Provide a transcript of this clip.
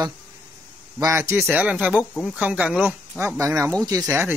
Và chia sẻ lên Facebook cũng không cần luôn. Đó, bạn nào muốn chia sẻ thì.